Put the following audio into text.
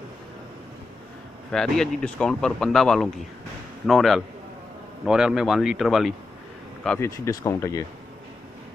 Ferry है जी discount पर पंदा वालों की 9 रियाल, 9 रियाल में 1 लीटर वाली, काफ़ी अच्छी डिस्काउंट है ये।